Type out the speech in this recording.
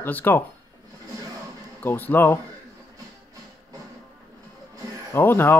Let's go. Go slow. Oh no.